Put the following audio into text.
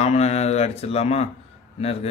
காமனாக அடிச்சிடலாமா? என்ன இருக்குது?